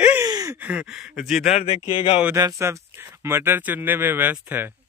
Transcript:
जिधर देखिएगा उधर सब मटर चुनने में व्यस्त है।